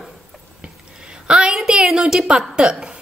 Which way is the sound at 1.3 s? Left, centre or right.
Centre.